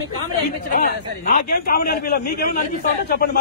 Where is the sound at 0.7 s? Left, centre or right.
Left.